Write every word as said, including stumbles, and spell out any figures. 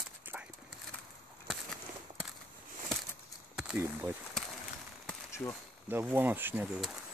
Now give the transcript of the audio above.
Ебать. Чё? Да вон он шнек это.